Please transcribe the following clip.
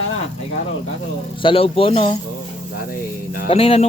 Sana, kay Carol, kaso. Sa loob po, no? Oo, sana eh. Kanina nung